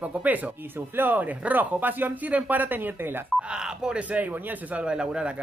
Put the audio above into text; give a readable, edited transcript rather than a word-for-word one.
Poco peso. Y sus flores rojo pasión sirven para teñir telas. Ah, pobre Seibo, ni él se salva de laburar acá.